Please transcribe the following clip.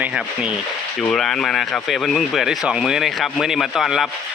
นะครับนี่อยู่ร้านมานาคาเฟ่เพิ่งเปิดได้2มื้อนะครับ มื้อนี้มาต้อนรับ